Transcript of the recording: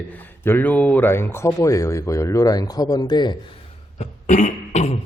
연료 라인 커버예요. 이거 연료 라인 커버인데.